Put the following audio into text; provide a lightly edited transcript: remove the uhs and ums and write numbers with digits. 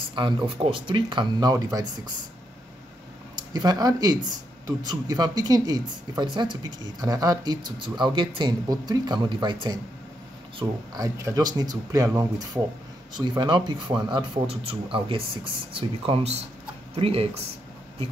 And of course, 3 can now divide 6. If I add 8 to 2, if I'm picking 8, if I decide to pick 8 and I add 8 to 2, I'll get 10, but 3 cannot divide 10. So I just need to play along with 4. So if I now pick 4 and add 4 to 2, I'll get 6. So it becomes 3x.